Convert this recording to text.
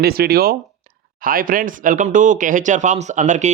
This video. Hi friends, welcome to KHR Farms. అందరికీ.